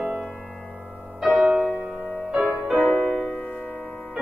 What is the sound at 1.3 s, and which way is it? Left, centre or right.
Music, centre.